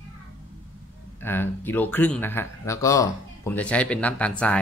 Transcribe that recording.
กิโลครึ่งนะฮะแล้วก็ผมจะใช้เป็นน้ำตาลทราย